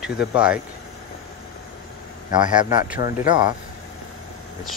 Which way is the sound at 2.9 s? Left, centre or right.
Left.